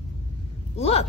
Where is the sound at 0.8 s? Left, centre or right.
Centre.